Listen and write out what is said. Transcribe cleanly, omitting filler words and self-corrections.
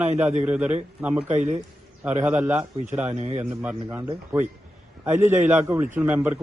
അതിന്റെ അധികൃതർ നമുക്കതിൽ അർഹതല്ല കുഴിച്ചിടാൻ എന്ന് പറഞ്ഞുകൊണ്ട് പോയി. അതിൽ ജയിലാക്ക് വിളിച്ചു, മെമ്പർക്ക്.